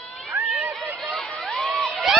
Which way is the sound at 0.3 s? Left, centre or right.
Right.